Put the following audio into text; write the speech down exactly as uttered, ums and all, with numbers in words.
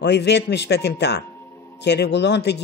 O i vetmi shpëtimtar, që rregullon të.